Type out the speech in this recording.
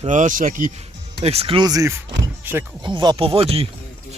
Proszę, jaki ekskluzyw. Się kuwa powodzi.